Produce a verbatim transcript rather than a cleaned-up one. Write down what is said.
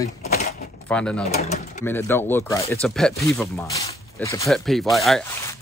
Find another one. I mean, it don't look right. It's a pet peeve of mine. It's a pet peeve. Like I,